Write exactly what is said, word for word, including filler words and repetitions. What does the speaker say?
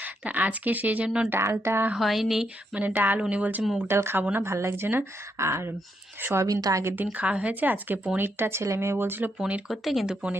তা আজকে সেই জন্য ডালটা হয়নি, মানে ডাল উনি বলছে মুগ ডাল খাবো না, ভাল লাগছে না। আর সয়াবিন তো আগের দিন খাওয়া হয়েছে, আজকে পনিরটা ছেলে মেয়ে বলছিল পনির করতে, কিন্তু পনির।